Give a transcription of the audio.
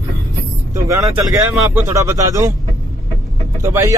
तो गाना चल गया है, मैं आपको थोड़ा बता दूं। तो भाई।